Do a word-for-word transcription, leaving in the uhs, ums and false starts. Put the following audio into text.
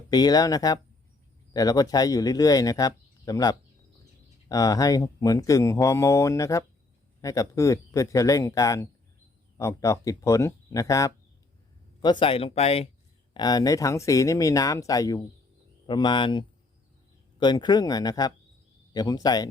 ปีแล้วนะครับ แต่เราก็ใช้อยู่เรื่อยๆนะครับสำหรับ ให้เหมือนกึ่งฮอร์โมนนะครับ ให้กับพืชเพื่อจะเร่งการ ออกดอกติดผลนะครับ ก็ใส่ลงไป ในถังสีนี่มีน้ำใส่อยู่ ประมาณ เกินครึ่งอ่ะนะครับ เดี๋ยวผมใส่